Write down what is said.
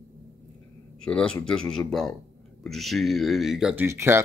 So that's what this was about. But you see, you got these cats.